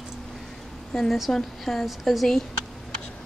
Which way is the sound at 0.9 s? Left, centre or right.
Centre.